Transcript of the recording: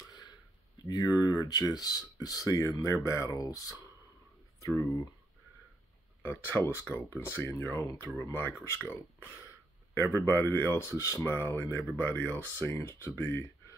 You're just seeing their battles through a telescope and seeing your own through a microscope. Everybody else is smiling. Everybody else seems to be